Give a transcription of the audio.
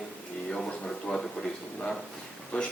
І його можна трактувати по-різному. Да? Точно.